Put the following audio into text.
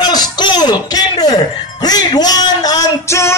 School, Kinder, Grade 1 and 2.